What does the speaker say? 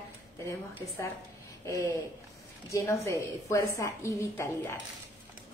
Tenemos que estar llenos de fuerza y vitalidad.